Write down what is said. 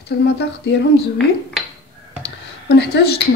حتى المذاق ديالهم زوين. ونحتاج.